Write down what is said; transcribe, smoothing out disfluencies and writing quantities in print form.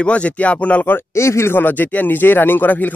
যেতিয়া আপোনালোকৰ এই ফিল্ডখনত, যেতিয়া নিজেই ৰানিং কৰা ফিল্ড।